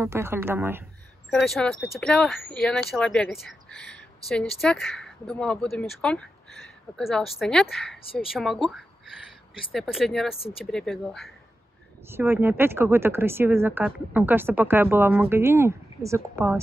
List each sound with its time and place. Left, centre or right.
0.0 s speech: centre
8.0 s speech: centre
8.3 s speech: centre
10.3 s speech: centre
10.6 s speech: centre